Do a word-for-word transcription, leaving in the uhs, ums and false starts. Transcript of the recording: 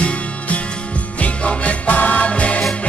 Ni come padre.